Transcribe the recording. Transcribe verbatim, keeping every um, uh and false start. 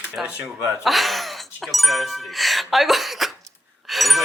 여자친구가 좀 신경 쓰여 할 수도 있고. 아이고. 얼굴.